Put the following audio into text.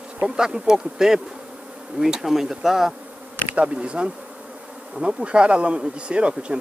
Como tá com pouco tempo, o enxame ainda tá estabilizando. Nós vamos puxar a lâmina de cera, ó, que eu tinha